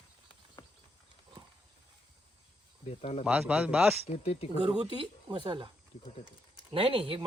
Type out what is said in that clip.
बास बास बास. घरगुती मसाला. नाही नाही, हे.